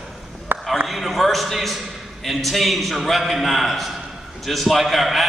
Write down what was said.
Our universities and teams are recognized, just like our